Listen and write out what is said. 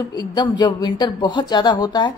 एकदम जब विंटर बहुत ज़्यादा होता है।